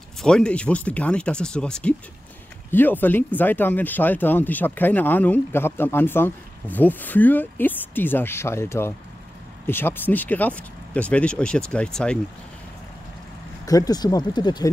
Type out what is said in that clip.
Freunde, ich wusste gar nicht, dass es sowas gibt. Hier auf der linken Seite haben wir einen Schalter und ich habe keine Ahnung gehabt am Anfang, wofür ist dieser Schalter? Ich habe es nicht gerafft. Das werde ich euch jetzt gleich zeigen. Könntest du mal bitte das Handy